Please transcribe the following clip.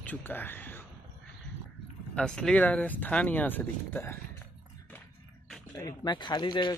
चुका है। असली राजस्थान यहाँ से दिखता है। इतना खाली जगह।